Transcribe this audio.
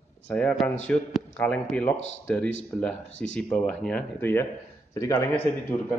Saya akan shoot kaleng Pilox dari sebelah sisi bawahnya itu ya. Jadi kalengnya saya tidurkan.